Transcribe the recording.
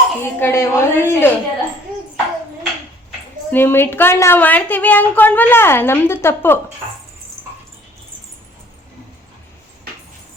ಈ ಕಡೆ ಒಂದು. ನಿಮ್ ಇಟ್ಕೊಂಡು ನಾವು ಮಾಡ್ತೀವಿ ಅನ್ಕೊಂಡ್ವಲ್ಲ, ನಮ್ದು ತಪ್ಪು.